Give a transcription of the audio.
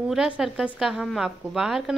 पूरा सर्कस का हम आपको बाहर का।